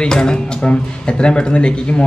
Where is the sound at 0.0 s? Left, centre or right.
Centre.